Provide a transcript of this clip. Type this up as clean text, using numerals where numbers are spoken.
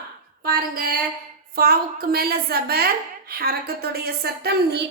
பாருங்க, ஃபாவுக்கு மேல ஜபர், ஹரக்கத்துடைய சட்டம்.